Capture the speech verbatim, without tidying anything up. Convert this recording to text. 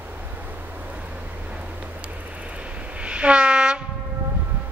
(no speech)